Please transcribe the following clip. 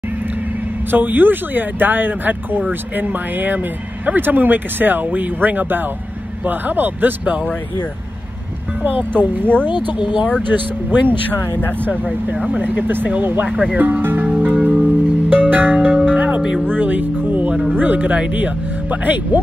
So usually at Diadem headquarters in Miami, every time we make a sale, we ring a bell. But how about this bell right here? How about the world's largest wind chime that says right there? I'm gonna get this thing a little whack right here. That would be really cool and a really good idea. But hey, one